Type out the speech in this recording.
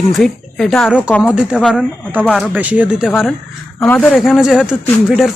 3 fit, এটা আরও কমও দিতে পারেন অথবা আরও বেশিও দিতে পারেন। আমাদের এখানে যেহেতু 3 ফিটের।